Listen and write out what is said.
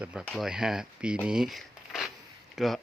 สำหรับ105ปีนี้ ก็